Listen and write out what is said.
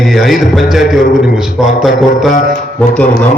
ಈ 5 ಪಂಚಾಯತಿವರೆಗೂ ನಿಮಗೆ ಸ್ವಾಗತ ಕೋರ್ತಾ ಮತ್ತು ನಮ್ಮ.